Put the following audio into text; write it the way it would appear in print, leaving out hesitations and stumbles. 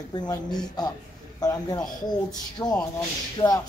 Bring my knee up, but I'm going to hold strong on the strap.